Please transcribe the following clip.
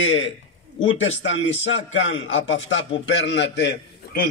Ούτε στα μισά καν από αυτά που παίρνατε το